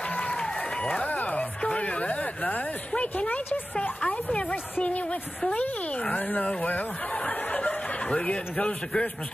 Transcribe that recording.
Wow, look at that, nice. Wait, can I just say I've never seen you with sleeves. I know, well, we're getting close to Christmas.